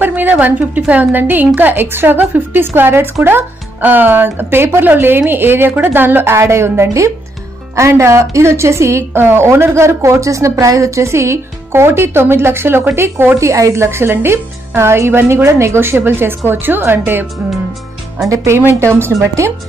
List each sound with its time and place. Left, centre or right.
0.0 s a woman's voice: right
2.6 s a woman's voice: right
13.4 s a woman's voice: right
18.3 s speech: right